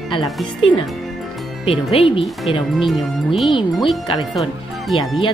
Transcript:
a la piscina. Pero Baby era un niño muy, muy cabezón y había